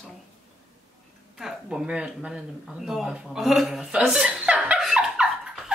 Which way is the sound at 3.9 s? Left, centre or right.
Centre.